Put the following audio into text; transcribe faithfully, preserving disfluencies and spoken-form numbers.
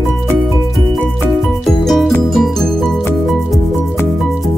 (no speech)